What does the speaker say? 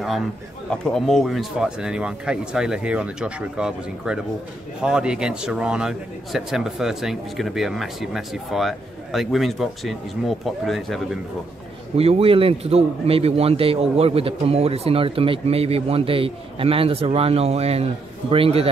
I put on more women's fights than anyone. Katie Taylor here on the Joshua card was incredible. Hardy against Serrano, September 13th is going to be a massive, massive fight. I think women's boxing is more popular than it's ever been before. Were you willing to do maybe one day or work with the promoters in order to make maybe one day Amanda Serrano and bring it?